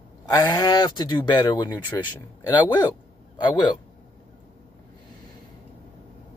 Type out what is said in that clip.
I have to do better with nutrition. And I will. I will.